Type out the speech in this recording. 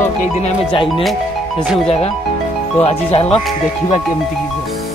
କେଇ ଦିନ ଆମେ ଯାଇନେ ସେସବୁ ଜାଗା, ତ ଆଜି ଚାଲ ଦେଖିବା କେମିତି କି।